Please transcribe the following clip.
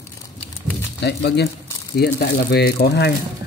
Đấy bác nhé. Thì hiện tại là về có hai.